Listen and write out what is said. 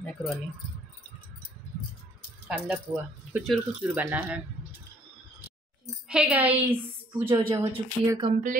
Macaroni, कांदा पुआ, कुचुर कुचुर बना है। हे गाइस, पूजा वूजा हो चुकी है कंप्लीट।